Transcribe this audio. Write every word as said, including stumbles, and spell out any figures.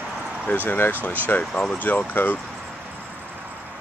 is in excellent shape. All the gel coat.